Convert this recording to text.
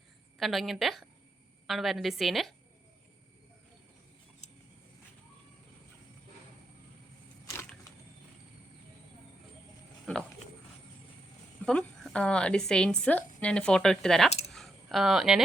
കണ്ടോ, ഇങ്ങനത്തെ ആണ് വരുന്ന ഡിസൈന്. കണ്ടോ? അപ്പം ഡിസൈൻസ് ഞാൻ ഫോട്ടോ ഇട്ട് തരാം. ഞാൻ.